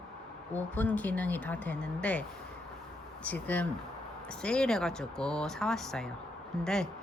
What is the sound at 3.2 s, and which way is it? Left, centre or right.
Speech, centre.